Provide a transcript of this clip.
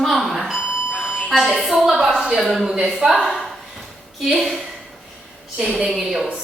Tamam mı? Hadi sola başlayalım bu defa. Ki şey dengeli olsun.